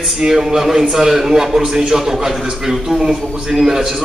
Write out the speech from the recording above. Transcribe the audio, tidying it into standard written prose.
La noi în țară nu a apăruse niciodată o carte despre U2, nu făcuse nimeni acest.